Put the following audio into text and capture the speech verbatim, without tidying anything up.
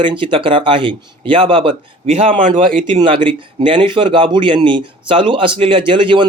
यांची तक्रार आहे. याबाबत विहा मांडवा येथील नागरिक ज्ञानेश्वर गाभूड यांनी चालू असलेल्या जलजीवन.